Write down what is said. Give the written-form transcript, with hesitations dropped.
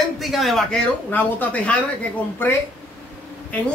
Auténtica de vaquero, una bota tejana que compré en un